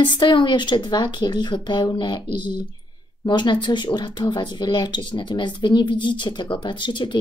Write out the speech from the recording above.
Stoją jeszcze dwa kielichy pełne i można coś uratować, wyleczyć, natomiast Wy nie widzicie tego, patrzycie tutaj.